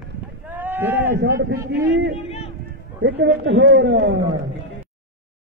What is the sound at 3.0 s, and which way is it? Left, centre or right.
A man's voice, right.